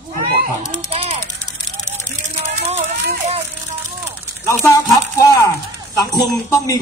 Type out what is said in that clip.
ให้ปลอดภัย เราทราบครับว่าสังคมต้องมี